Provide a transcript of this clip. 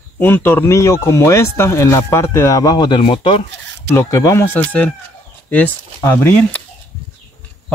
Un tornillo como esta en la parte de abajo del motor. Lo que vamos a hacer es abrir.